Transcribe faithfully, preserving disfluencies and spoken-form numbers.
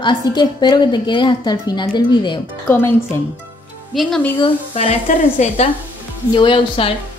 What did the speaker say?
Así que espero que te quedes hasta el final del video. Comencemos. Bien amigos, para esta receta yo voy a usar